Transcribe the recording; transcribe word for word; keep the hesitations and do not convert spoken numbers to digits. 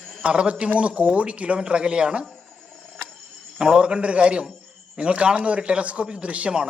അറുപത്തിമൂന്ന് കോടി കിലോമീറ്റർ അകലെയാണ്. നമ്മൾ ഓർക്കേണ്ട ഒരു കാര്യം, നിങ്ങൾ കാണുന്ന ഒരു ടെലസ്കോപ്പിക് ദൃശ്യമാണ്.